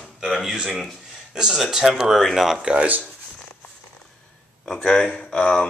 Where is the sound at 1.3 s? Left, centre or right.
Centre.